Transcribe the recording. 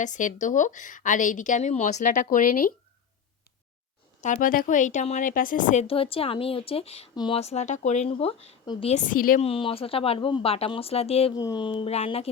সেদ্ধ হোক, আর এইদিকে আমি মশলাটা করে নিই। তারপর দেখো এইটা আমার এপাশে সেদ্ধ হচ্ছে, আমি হচ্ছে মশলাটা করে নেবো, দিয়ে শিলে মশলাটা বাটবো। বাটা মশলা দিয়ে রান্না।